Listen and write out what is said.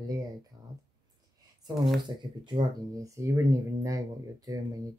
Leo card. Someone also could be drugging you, so you wouldn't even know what you're doing when you're